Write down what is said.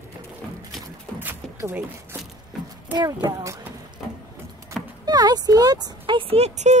Oh, wait. There we go. Yeah, I see it. I see it too.